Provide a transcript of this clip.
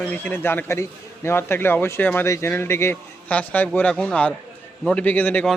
মেশিনের জানকারি নেওয়ার থাকলে অবশ্যই আমাদের এই চ্যানেলটিকে সাবস্ক্রাইব করে রাখুন আর নোটিফিকেশানটি।